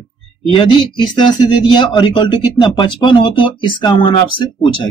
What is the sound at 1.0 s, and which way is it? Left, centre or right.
Speech, centre.